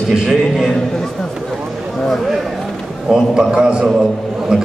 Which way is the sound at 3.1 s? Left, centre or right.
Centre.